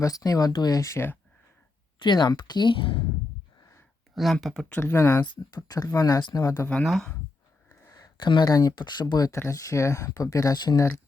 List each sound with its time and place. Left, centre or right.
0.0 s speech: left
2.0 s speech: left
4.1 s speech: centre
4.7 s speech: left
5.2 s speech: left
5.5 s speech: left
5.9 s speech: left
6.1 s speech: left
6.8 s speech: centre
7.9 s a sound: left
8.4 s speech: left
9.3 s speech: left